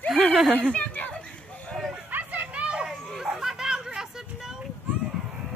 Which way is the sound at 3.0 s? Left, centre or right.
Centre.